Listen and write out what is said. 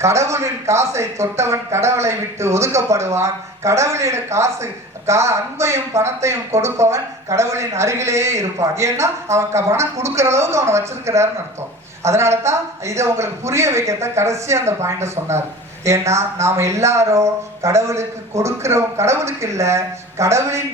கடவுளின் காசை தொட்டவன் கடவுளை விட்டு ஒதுக்கப்படுவான். கடவுளின் காசு அன்பையும் பணத்தையும் கொடுப்பவன் கடவுளின் அருகிலேயே இருப்பான். ஏன்னா அவன் பணம் கொடுக்கிற அளவுக்கு அவனை வச்சிருக்கிறாருன்னு அர்த்தம். அதனால தான் இதை உங்களுக்கு புரிய வைக்கத்தான் கடைசியா அந்த பாயிண்ட சொன்னார். ஏன்னா நாம எல்லாரும் கடவுளுக்கு கொடுக்கிறவன் கடவுளுக்கு இல்லை, கடவுளின்.